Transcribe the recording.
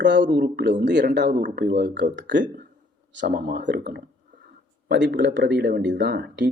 மூன்றாவது உறுப்பில் வந்து இரண்டாவது உறுப்பை வகுக்கிறதுக்கு சமமாக இருக்கணும். மதிப்புகளை பிரதியிட வேண்டியது தான். டி.